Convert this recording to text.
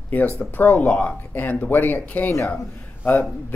He has the prologue and the wedding at Cana.